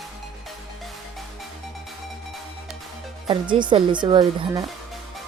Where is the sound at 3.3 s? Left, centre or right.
Centre.